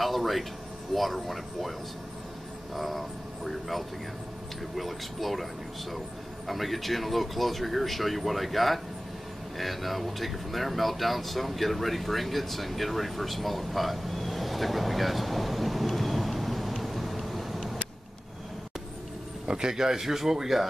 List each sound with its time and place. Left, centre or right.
0.0 s speech: centre
2.7 s speech: centre
19.4 s a sound: right
19.7 s speech: centre